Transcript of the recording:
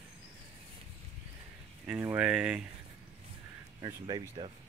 Anyway, there's some baby stuff.